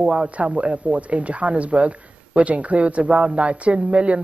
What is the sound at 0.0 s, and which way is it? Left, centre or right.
Speech, right.